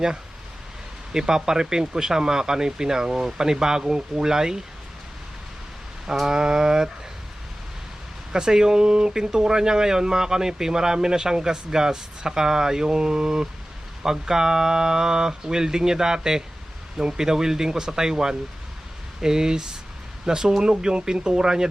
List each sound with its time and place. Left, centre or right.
1.1 s speech: centre
6.1 s speech: centre
8.3 s speech: centre